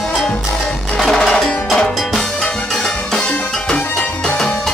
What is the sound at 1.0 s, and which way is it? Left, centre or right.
Music, centre.